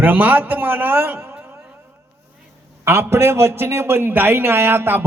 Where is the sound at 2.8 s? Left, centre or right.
Right.